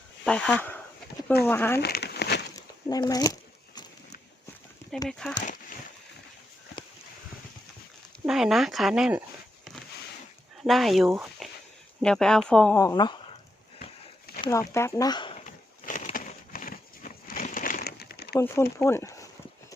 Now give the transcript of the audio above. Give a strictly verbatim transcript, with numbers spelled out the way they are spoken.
ไปค่ะเห็ดผึ้งหวาน ได้ไหม ได้ไหมคะ ได้นะ ขาแน่น ได้อยู่ เดี๋ยวไปเอาฟองออกเนาะ รอแป๊บนะ พุ่นพุ่นพุ่น